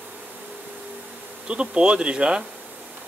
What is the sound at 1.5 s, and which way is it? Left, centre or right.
Speech, right.